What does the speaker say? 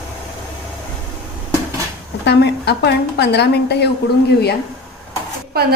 आता आपण 15 मिनटं हे उकडून घेऊया. 15.